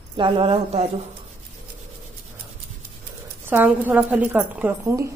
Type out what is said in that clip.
लाल वाला होता है जो। शाम को थोड़ा फली काट के रखूंगी।